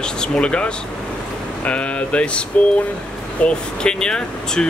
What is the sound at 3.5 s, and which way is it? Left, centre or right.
Speech, centre.